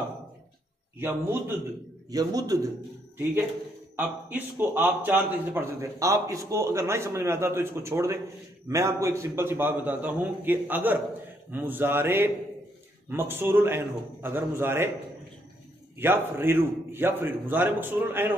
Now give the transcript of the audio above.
यमुद्द यमुद्द, ठीक है। अब इसको आप चार तरीके से पढ़ सकते हैं। आप इसको अगर नहीं समझ में आता तो इसको छोड़ दें। मैं आपको एक सिंपल सी बात बताता हूं कि अगर मुज़ारे मकसूरुल ऐन हो, अगर मुज़ारे यफरिरु यफरिरु मुज़ारे मकसूरुल ऐन।